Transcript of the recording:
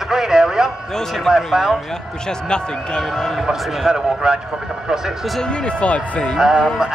The green area, which you They also have the may have found. green area, which has nothing going on as well. If you've had a walk around, you've probably come across it. There's a unified theme.